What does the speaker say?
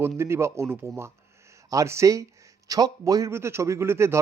বন্দিনী বা অনুপমা। আর সেই ছক বহির্ভূত ছবিগুলিতে।